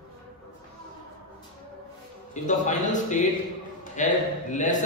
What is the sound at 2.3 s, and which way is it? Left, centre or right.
A man's voice, left.